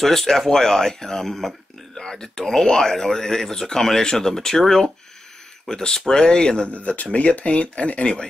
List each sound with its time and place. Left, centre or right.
0.0 s speech: centre
2.0 s speech: left
6.7 s speech: left